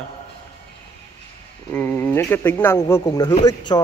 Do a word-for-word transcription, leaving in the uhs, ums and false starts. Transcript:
Những cái tính năng vô cùng là hữu ích cho.